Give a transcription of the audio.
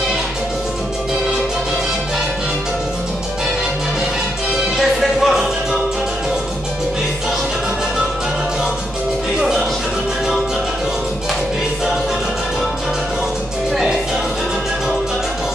Queste cose.